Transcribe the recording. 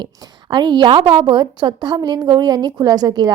आणि याबाबत स्वतः मिलिंद गवळी यांनी खुलासा केला.